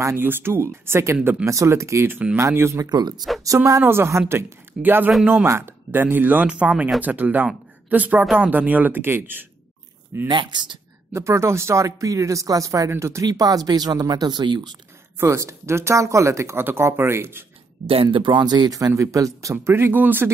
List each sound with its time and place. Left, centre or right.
0.0 s speech: right
2.9 s speech: right
3.8 s speech: right
10.2 s speech: right
11.1 s speech: right
13.3 s speech: right
15.1 s speech: right
18.0 s speech: right